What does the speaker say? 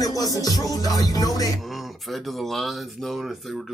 It wasn't true, dog. You know they Fed to the lions, knowing if they were doing.